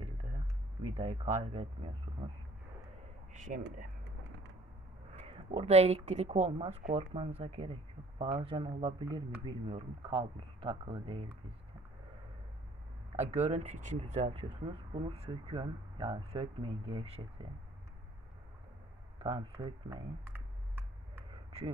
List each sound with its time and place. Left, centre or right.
0.9 s speech: right
3.4 s speech: right
5.1 s speech: right
13.2 s speech: right
19.1 s speech: right